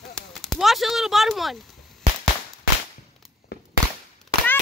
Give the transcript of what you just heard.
Watch the little bottom one.